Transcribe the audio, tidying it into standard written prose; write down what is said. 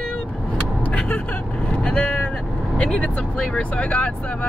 And then it needed some flavor, so I got some